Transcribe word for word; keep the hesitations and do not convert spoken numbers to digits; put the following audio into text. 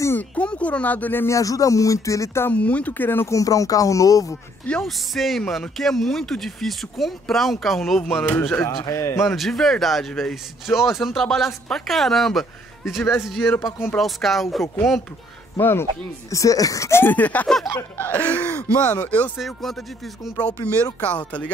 Sim, como o Coronado ele me ajuda muito, ele tá muito querendo comprar um carro novo. E eu sei, mano, que é muito difícil comprar um carro novo, mano. Eu já, de, é... Mano, de verdade, velho. Se, ó, se eu não trabalhasse pra caramba e tivesse dinheiro pra comprar os carros que eu compro, mano... quinze. Cê... Mano, eu sei o quanto é difícil comprar o primeiro carro, tá ligado?